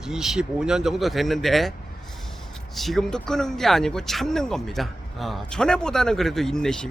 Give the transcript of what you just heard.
25년 정도 됐는데 지금도 끄는 게 아니고 참는 겁니다. 전에보다는 그래도 인내심이.